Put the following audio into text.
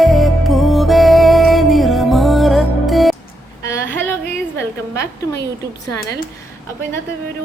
പൂവേ നിറമാറത്തെ. Hello guys, welcome back to my YouTube channel. അപ്പോൾ ഇന്നത്തെ ഒരു